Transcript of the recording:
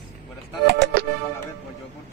Buenas tardes, van a ver, pues yo.